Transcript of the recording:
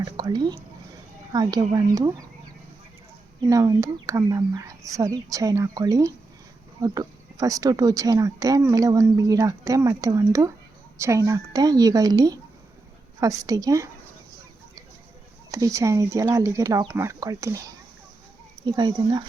ಮಾಡ್ಕೊಳ್ಳಿ. ಹಾಗೆ ಒಂದು ಇನ್ನೂ ಒಂದು ಕಂಬ, ಸಾರಿ, ಚೈನ್ ಹಾಕ್ಕೊಳ್ಳಿ. ಒಟ್ಟು first 2 chain ಹಾಕ್ತೆ, ಆಮೇಲೆ ಒಂದು ಬೀಡ್ ಹಾಕ್ತೆ, ಮತ್ತು ಒಂದು ಚೈನ್ ಹಾಕ್ತೆ. ಈಗ ಇಲ್ಲಿ ಫಸ್ಟಿಗೆ 3 ಚೈನ್ ಇದೆಯಲ್ಲ, ಅಲ್ಲಿಗೆ ಲಾಕ್ ಮಾಡ್ಕೊಳ್ತೀನಿ. ಈಗ ಇದನ್ನು.